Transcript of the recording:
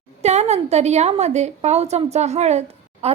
त्यानंतर यामध्ये पाव चमचा हळद,